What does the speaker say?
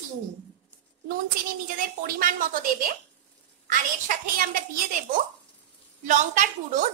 চিনি। নুন চিনি নিজেদের পরিমাণ মতো দেবে। আর এর সাথেই আমরা দিয়ে দেব লঙ্কার গুঁড়ো।